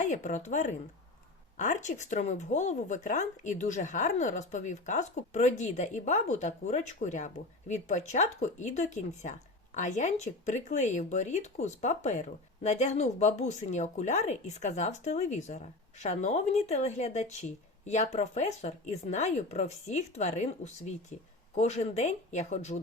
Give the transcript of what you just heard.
Про тварин. Арчик встромив голову в екран і дуже гарно розповів казку про діда і бабу та курочку рябу від початку і до кінця. А Янчик приклеїв борідку з паперу, надягнув бабусині окуляри і сказав з телевізора: "Шановні телеглядачі, я професор і знаю про всіх тварин у світі. Кожен день я ходжу